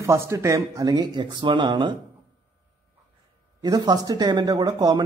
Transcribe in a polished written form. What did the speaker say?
First term അല്ലെങ്കിൽ x1 ആണ്. ഇത് ഫസ്റ്റ് ടേമിന്റെ കൂടെ കോമൺ.